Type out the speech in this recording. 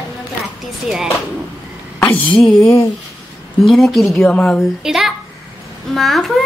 Practice ചെയ്യായിരുന്നു. അയ്യേ, ഇങ്ങനെയൊക്കെ ഇരിക്കുവാ മാവ്. ഇടാ മാവ്.